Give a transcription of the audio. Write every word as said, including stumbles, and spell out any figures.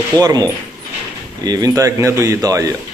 Корму, і він так як не доїдає.